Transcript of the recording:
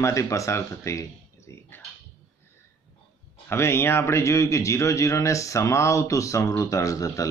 માંથી પસાર થતી રેખા. હવે અહીંયા આપણે જોયું કે 0 0ને સમાવતું સંવૃત અર્ધતલ.